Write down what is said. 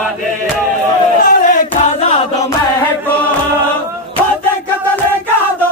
दे। काजा दो महको।